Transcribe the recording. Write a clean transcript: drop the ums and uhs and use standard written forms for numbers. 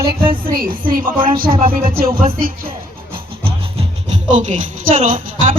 Collector Shri Shri Makwana સાહેબ આપણી વચ્ચે ઉપસ્થિત છે. ઓકે, ચલો. આપણે.